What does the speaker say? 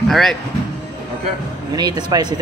All right. Okay. I'm going to eat the spicy